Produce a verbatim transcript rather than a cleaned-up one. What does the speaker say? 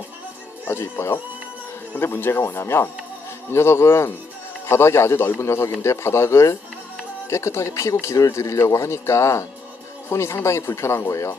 아주 이뻐요. 근데 문제가 뭐냐면 이 녀석은 바닥이 아주 넓은 녀석인데 바닥을 깨끗하게 피고 기도를 드리려고 하니까 손이 상당히 불편한 거예요.